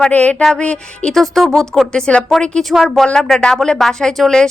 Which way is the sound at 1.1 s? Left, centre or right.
Centre.